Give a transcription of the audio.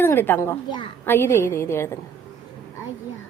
எழுதுங்கடி தங்கம். இது இது இது எழுதுங்க.